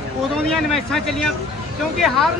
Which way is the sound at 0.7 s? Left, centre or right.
Centre.